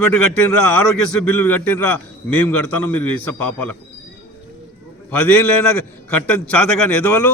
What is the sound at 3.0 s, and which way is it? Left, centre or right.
Speech, left.